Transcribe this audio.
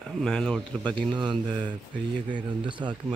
மேலே ஒருத்தர் பார்த்தீங்கன்னா அந்த பெரிய கயிறு வந்து சாக்கு.